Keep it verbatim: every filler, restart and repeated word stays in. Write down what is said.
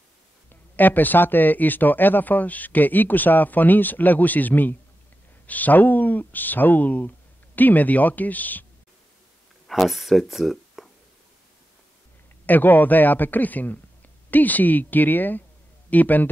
Έπεσάτε εις το έδαφος και ήκουσα φωνής λεγούσης μη, Σαούλ, Σαούλ, τι με διώκεις; はち節。 Εγώ δε απεκρίθην, τι σύ, Κύριε; Είπεν.